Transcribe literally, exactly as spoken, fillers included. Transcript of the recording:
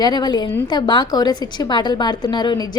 వాళ్ళు ఎంత బాగా కోరస్ ఇచ్చి పాటలు పాడుతున్నారో నిజం.